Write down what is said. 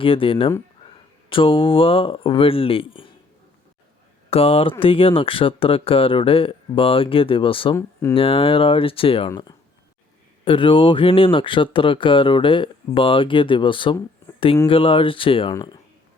ഭാഗ്യദിനം ചൊവ്വ, വെള്ളി. കാർത്തിക നക്ഷത്രക്കാരുടെ ഭാഗ്യദിവസം ഞായറാഴ്ചയാണ്. രോഹിണി നക്ഷത്രക്കാരുടെ ഭാഗ്യദിവസം തിങ്കളാഴ്ചയാണ്.